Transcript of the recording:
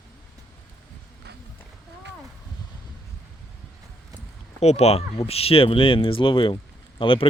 Опа, вообще, блін, не зловив. Але.